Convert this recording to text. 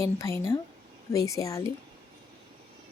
పైన వేసేయాలి.